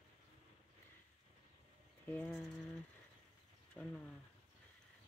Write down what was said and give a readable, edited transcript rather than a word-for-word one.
Thiab tsob no,